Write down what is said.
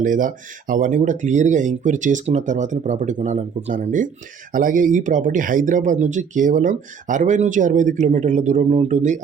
లేదా అవన్నీ కూడా క్లియర్గా ఎంక్వైరీ చేసుకున్న తర్వాతనే ప్రాపర్టీ కొనాలనుకుంటున్నానండి. అలాగే ఈ ప్రాపర్టీ హైదరాబాద్ నుంచి కేవలం 60 నుంచి 65 కిలోమీటర్ల దూరంలో ఉంటుంది.